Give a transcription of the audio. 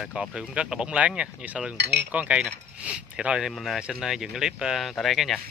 Cột thì cũng rất là bóng láng nha, như sau lưng cũng có con cây nè. Thì thôi thì mình xin dừng cái clip tại đây cả nhà.